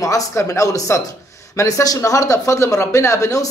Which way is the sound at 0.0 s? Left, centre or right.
Left.